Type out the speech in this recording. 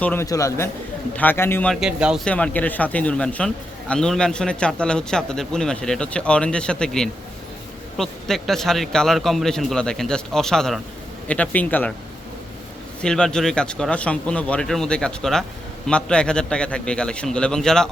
শোরুমে চলে আসবেন, ঢাকা নিউ মার্কেট, গাউসিয়া মার্কেটের সাথেই নূর ম্যানশন। আর নূর ম্যানশনের চারতলা হচ্ছে আপনাদের পূর্ণিমা শাড়ি। এটা হচ্ছে অরেঞ্জের সাথে গ্রিন। প্রত্যেকটা শাড়ির কালার কম্বিনেশনগুলো দেখেন, জাস্ট অসাধারণ। এটা pink colour, silver জরির কাজ করা, সম্পূর্ণ বডিটার মধ্যে কাজ করা, মাত্র 1000 টাকা থাকবে এই কালেকশনগুলো। এবং যারা